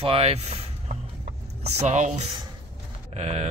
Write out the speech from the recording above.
5 south.